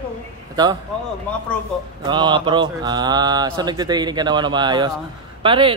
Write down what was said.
Ito? Oo, mga pro po. Oo, mga pro. Ah, so nagtitraining ka naman na maayos. Pare,